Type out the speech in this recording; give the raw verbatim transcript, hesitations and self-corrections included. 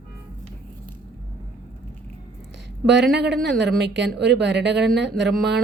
ഭരണഘടന നിർമ്മിക്കാൻ ഒരു ഭരണഘടനാ നിർമ്മാണ.